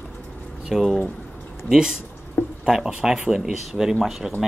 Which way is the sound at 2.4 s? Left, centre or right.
Left.